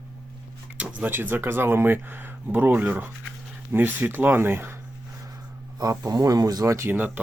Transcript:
Значить, заказали ми бройлер не в Світлани, а, по-моєму, звати її Наташа.